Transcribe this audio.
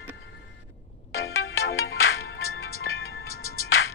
(no speech)